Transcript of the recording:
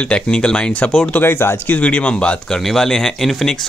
Technical mind support. तो guys आज की इस वीडियो में हम बात करने वाले हैं इन्फिनिक्स।